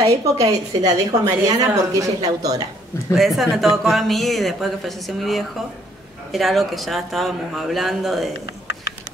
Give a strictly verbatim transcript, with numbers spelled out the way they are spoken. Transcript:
Época se la dejo a Mariana porque ella es la autora. Esa me tocó a mí después que falleció mi viejo. Era algo que ya estábamos hablando de,